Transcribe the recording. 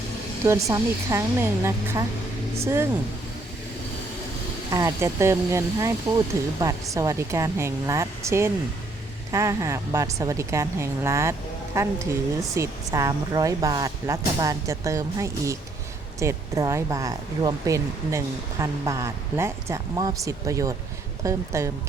ทวนซ้ำอีกครั้งหนึ่งนะคะ ซึ่ง อาจจะเติมเงินให้ผู้ถือบัตรสวัสดิการแห่งรัฐ เช่น ถ้าหากบัตรสวัสดิการแห่งรัฐ ท่านถือสิทธิ์ 300 บาท รัฐบาลจะเติมให้อีก 700 บาท รวมเป็น 1,000 บาท และจะมอบสิทธิประโยชน์เพิ่มเติม